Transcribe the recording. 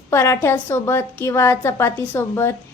पराठ्यासोबत किंवा चपातीसोबत.